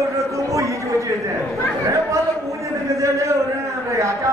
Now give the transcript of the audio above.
是中国一九节的，哎，把这姑娘那个在那个人呀。